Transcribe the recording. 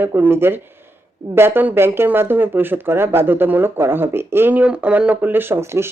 কর্মীদের বেতন ব্যাংকের মাধ্যমে পরিশোধ করা বাধ্যতামূলক করা হবে। এই নিয়ম অমান্য করলে সংশ্লিষ্ট।